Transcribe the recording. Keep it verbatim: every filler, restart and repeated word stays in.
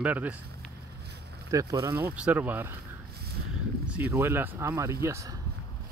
Verdes, ustedes podrán observar ciruelas amarillas.